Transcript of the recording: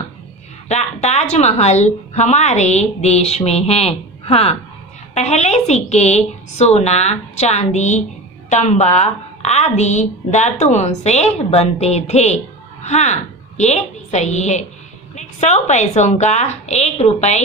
ताजमहल हमारे देश में है। हाँ। पहले सिक्के सोना, चांदी, तांबा आदि धातुओं से बनते थे। हाँ, ये सही है। 100 पैसों का 1 रुपये।